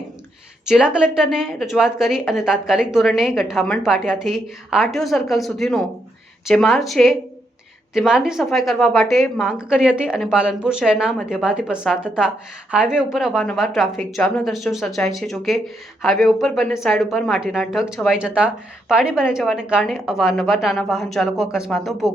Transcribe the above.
જિલ્લા કલેક્ટરને રજૂઆત કરી અને તાત્કાલિક ધોરણે ગઠામણ પાટિયાથી આરટીઓ સર્કલ સુધીનો જે માર્ગ છે તે માર્ગની સફાઈ કરવા માટે માંગ કરી હતી. અને પાલનપુર શહેરના મધ્યમાંથી પસાર થતા હાઈવે ઉપર અવારનવાર ટ્રાફિક જામના દ્રશ્યો સર્જાય છે. જોકે હાઈવે ઉપર બંને સાઈડ ઉપર માટીના ઢગ છવાઈ જતા પાણી ભરાઈ જવાને કારણે અવારનવાર નાના વાહન ચાલકો અકસ્માતનો ભોગ.